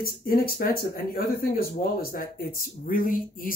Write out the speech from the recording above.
It's inexpensive. And the other thing as well is that it's really easy.